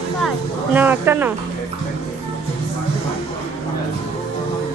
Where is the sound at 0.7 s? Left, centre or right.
Centre.